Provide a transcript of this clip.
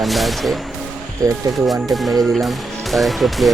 বান্দা আছে। তো একটাকে ওয়ান ট্যাপ মেরে দিলাম, তার একটা প্লেয়ার।